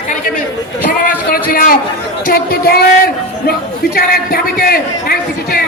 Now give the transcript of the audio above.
তারিখে সমাবেশ করেছিলাম। 14 দলের বিচারের দাবিতে আইসিটিতে।